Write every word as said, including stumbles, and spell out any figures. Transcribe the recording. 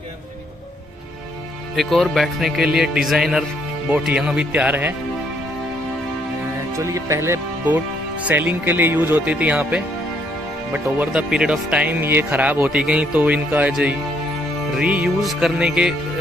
एक और बैठने के लिए डिज़ाइनर बोट यहाँ भी तैयार है। एक्चुअली ये पहले बोट सेलिंग के लिए यूज होती थी यहाँ पे, but over the period of time ये ख़राब होती गई, तो इनका जो रीयूज़ करने के।